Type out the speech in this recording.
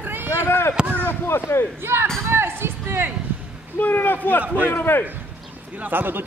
Bă, fluieră fost, ei! Iartă, bă, și stai! Fluieră n-a fost, fluieră, băi! Sandru, du-te.